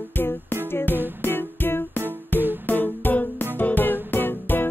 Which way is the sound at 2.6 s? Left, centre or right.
Left.